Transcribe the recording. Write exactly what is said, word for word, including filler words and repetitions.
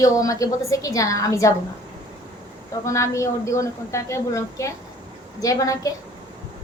ও আমাকে বলতেছে কি জানা আমি যাব না। তখন আমি ওর দিকে অনেকক্ষণ তাকে বললাম, কে যাইবা না কে?